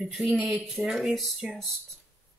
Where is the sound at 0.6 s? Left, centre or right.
Centre.